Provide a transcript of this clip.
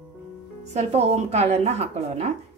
ಸ್ವಲ್ಪ ಓಂ ಕಾಳನ್ನು ಹಾಕೊಳ್ಳೋಣ.